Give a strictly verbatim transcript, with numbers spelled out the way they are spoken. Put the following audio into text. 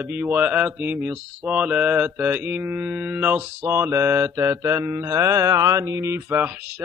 وَأَقِمِ الصَّلَاةَ ۖ إِنَّ الصَّلَاةَ تَنْهَىٰ عَنِ الْفَحْشَاءِ.